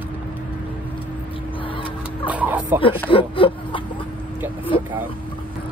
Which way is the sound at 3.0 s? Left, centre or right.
Centre.